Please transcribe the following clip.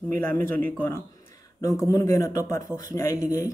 Muy la Maison du Coran. Donc mun ngeen a toppaat foofu suñu ay liggéey.